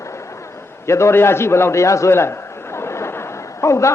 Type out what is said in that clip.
ရတော်တရားရှိဘလောက်တရားဆွဲလိုက်ဟုတ်သား။